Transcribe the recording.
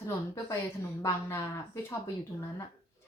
ถนนเปรี้ยวไปถนนบางนาเปรี้ยวชอบไปอยู่ตรงนั้นอะ